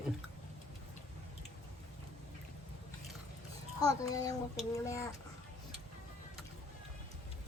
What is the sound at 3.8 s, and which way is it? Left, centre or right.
A child's voice, centre.